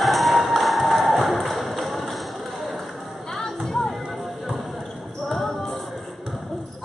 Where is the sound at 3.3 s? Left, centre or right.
Centre.